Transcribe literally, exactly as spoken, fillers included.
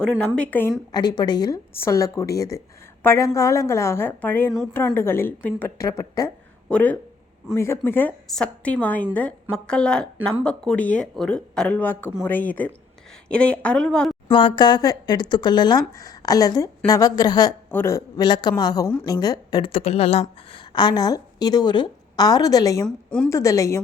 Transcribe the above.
ஒரு நம்பிக்கையின் அடிப்படையில் சொல்லக்கூடியது. பழங்காலங்களாக பழைய நூற்றாண்டுகளில் பின்பற்றப்பட்ட ஒரு மிக மிக சக்தி வாய்ந்த மக்களால் நம்பக்கூடிய ஒரு அருள்வாக்கு முறை இது. இதை அருள்வா வாக்காக எடுத்துக்கொள்ளலாம் அல்லது நவக்கிரக ஒரு விளக்கமாகவும் நீங்கள் எடுத்துக்கொள்ளலாம். ஆனால் இது ஒரு ஆறுதலையும் உந்துதலையும்.